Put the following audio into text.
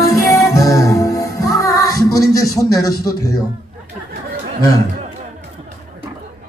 네. 신부님 이제 손 내려셔도 돼요. 네.